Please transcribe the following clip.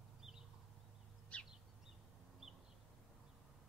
(no speech)